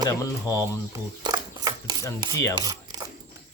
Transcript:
แล้วมันหอมผู้ อันเจียผู้